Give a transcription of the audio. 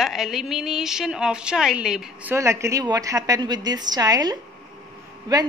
Elimination of child labor. So luckily what happened with this child? When